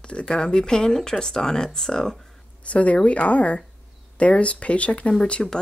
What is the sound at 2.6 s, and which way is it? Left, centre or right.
Speech, left.